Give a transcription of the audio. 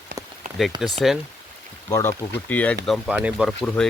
দেখতেছেন বড় পুকুরটি একদম পানি ভরপুর হয়ে।